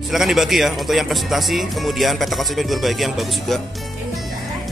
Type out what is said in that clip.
Silakan dibagi ya untuk yang presentasi, kemudian peta konsepnya diperbaiki yang bagus juga.